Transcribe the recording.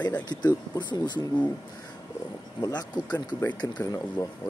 Saya nak kita bersungguh-sungguh melakukan kebaikan kerana Allah.